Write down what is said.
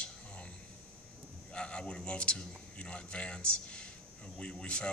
I would have loved to advance. We felt.